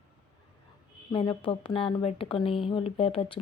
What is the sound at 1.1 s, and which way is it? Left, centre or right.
Speech, centre.